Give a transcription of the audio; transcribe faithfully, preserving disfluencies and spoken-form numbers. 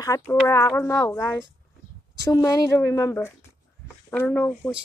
Hyper rare, I don't know, guys. Too many to remember. I don't know which.